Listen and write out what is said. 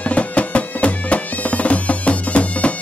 (no speech)